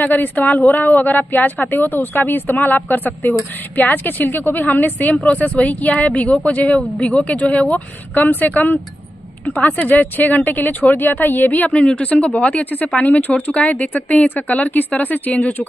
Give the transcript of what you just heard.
अगर इस्तेमाल हो रहा हो, अगर आप प्याज खाते हो तो उसका भी इस्तेमाल आप कर सकते हो। प्याज के छिलके को भी हमने सेम प्रोसेस वही किया है, भिगो के जो है वो कम से कम 5 से 6 घंटे के लिए छोड़ दिया था। ये भी अपने न्यूट्रिशन को बहुत ही अच्छे से पानी में छोड़ चुका है। देख सकते हैं इसका कलर किस तरह से चेंज हो चुका।